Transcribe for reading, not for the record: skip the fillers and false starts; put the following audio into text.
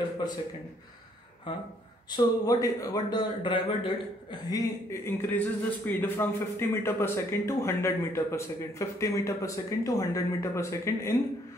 Per second. Huh? So what the driver did, he increases the speed from 50 meter per second to 100 meter per second, 50 meter per second to 100 meter per second in